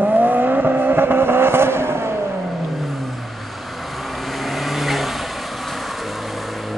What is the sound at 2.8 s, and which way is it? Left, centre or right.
Vehicle, centre.